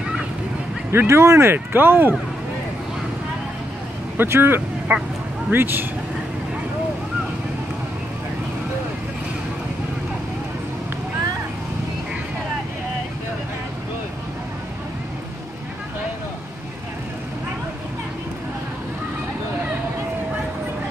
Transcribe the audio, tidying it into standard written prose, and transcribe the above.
You're doing it. Go. Put your reach.